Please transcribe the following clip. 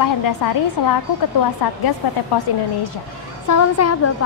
Hendrasari selaku Ketua Satgas PT Pos Indonesia. Salam sehat Bapak.